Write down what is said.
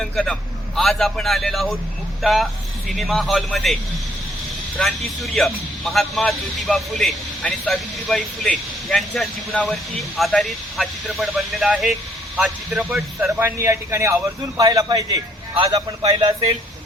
कदम. आज आपण आलेलो आहोत मुक्ता सिनेमा हॉलमध्ये. क्रांतीसूर्य महात्मा ज्योतिबा फुले आणि सावित्रीबाई फुले यांच्या जीवनावरती आधारित हा चित्रपट बनलेला आहे. हा चित्रपट सर्वांनी या ठिकाणी आवर्जून पाहायला पाहिजे. आज आपण पाहिलं असेल.